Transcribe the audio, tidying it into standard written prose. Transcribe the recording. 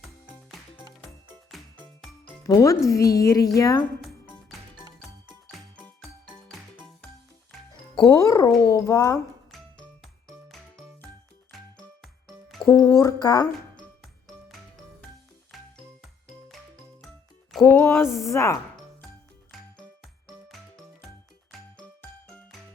Подвір'я. Корова. Курка. Коза.